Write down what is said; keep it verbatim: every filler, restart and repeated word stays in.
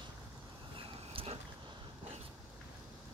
(no speech)